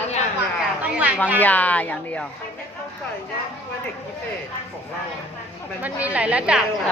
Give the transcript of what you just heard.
ต้องวาง วางยาอย่างเดียว ไม่เข้าใจว่าเด็กพิเศษของเรา มันมีหลายระดับ